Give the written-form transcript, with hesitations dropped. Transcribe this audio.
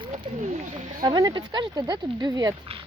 А ви не підскажете, де тут бювет?